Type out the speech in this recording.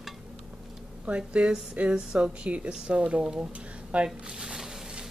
Like, this is so cute. It's so adorable. Like,